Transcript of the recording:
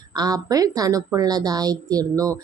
Apple തണുപ്പുള്ളതായിത്തീർന്നു.